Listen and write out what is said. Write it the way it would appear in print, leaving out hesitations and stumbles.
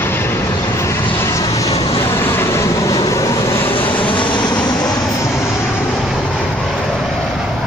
(no speech)